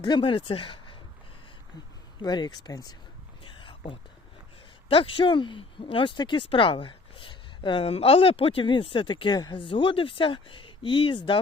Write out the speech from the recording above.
Для мене це very expensive. От. Так що ось такі справи. Але потім він все-таки згодився і здав.